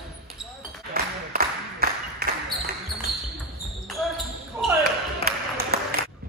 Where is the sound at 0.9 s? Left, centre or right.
Right.